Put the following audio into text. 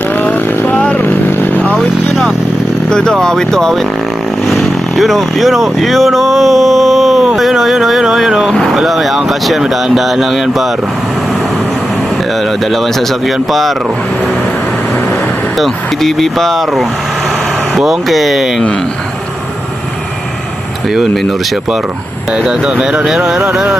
Grabe, par. Awit yun ah. Ito, awit to, awit. You know, you know, you know. You know, you know, you know, you know. Wala, may angkas yan. Madaan-daan lang yan, par. Ayan, oh, dalawang sasakyan, par. Ito, PDB, par. Bongkeng. Ayun, minor siya, par. Ito, meron, meron, meron, meron.